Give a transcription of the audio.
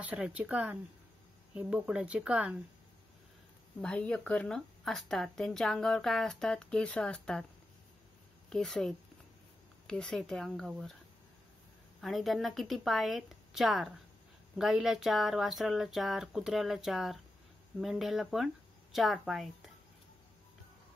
वासराचे कान, हे बोकडाचे कान. बाह्यकर्ण असतात. त्यांच्या अंगावर काय असतात? केस असतात. केस आहेत, केस आहेत अंगावर. आणि त्यांना किती पाय आहेत? 4. गाईला 4, वासराला 4, कुत्र्याला 4, मेंढ्याला पण 4 पाय आहेत.